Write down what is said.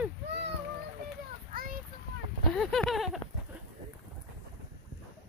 I need some more.